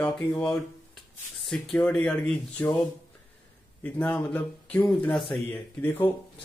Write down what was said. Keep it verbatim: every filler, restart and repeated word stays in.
Talking about security guard की job इतना मतलब क्यों इतना सही है कि देखो।